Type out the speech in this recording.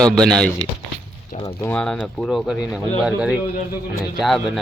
બનાવી છે. ચાલો, ધુમાડાને પૂરો કરીને હુંબાર કરી અને ચા બનાવી.